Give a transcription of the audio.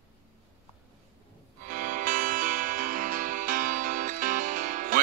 (no speech)